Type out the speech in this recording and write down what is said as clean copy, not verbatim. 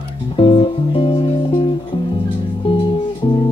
(no speech)